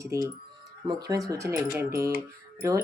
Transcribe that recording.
మంచిది. ముఖ్యమైన సూచనలు ఏంటంటే.